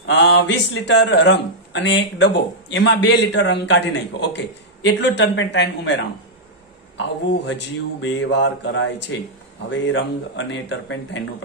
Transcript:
20 litre રંગ અને એક ડબ્બો, એમાં 2 લીટર રંગ કાઢી નાખ્યો. ઓકે, એટલું જ ટર્પેન્ટાઇન ઉમેરાણું. આવું હજીયું બે વાર કરાય છે. હવે રંગ અને ટર્પેન્ટાઇનનું.